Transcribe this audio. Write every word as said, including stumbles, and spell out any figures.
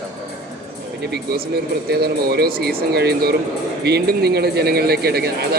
പിന്നെ ബിഗ് ബോസിന്റെ ഒരു പ്രത്യേകത പറയുമ്പോൾ ഓരോ സീസൺ കഴിയുന്തോറും വീണ്ടും നിങ്ങൾ ജനങ്ങളിലേക്ക് എടുക്കുക. അതാണ്.